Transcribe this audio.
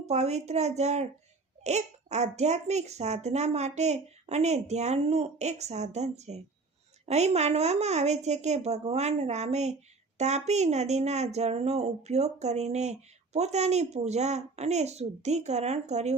પવિત્ર જળ એક આધ્યાત્મિક સાધના માટે અને ધ્યાનનું એક સાધન છે. અહીં માનવામાં આવે છે કે ભગવાન રામે તાપી નદીના જળનો ઉપયોગ કરીને પોતાની પૂજા અને શુદ્ધિકરણ કર્યું.